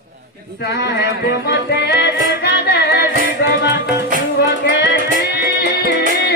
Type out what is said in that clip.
ସାହେବ ମତେ ଦୁର୍ଗା ଦେବୀ ଗୋ ମା, ଶୁଭ।